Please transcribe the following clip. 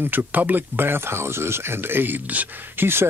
To public bathhouses and AIDS, he said.